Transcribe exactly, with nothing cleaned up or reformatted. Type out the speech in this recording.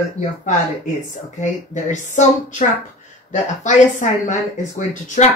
Your father is, okay? There is some trap that a fire sign man is going to trap.